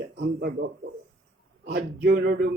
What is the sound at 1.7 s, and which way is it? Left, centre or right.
Speech, right.